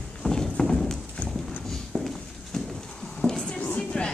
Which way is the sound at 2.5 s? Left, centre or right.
Centre.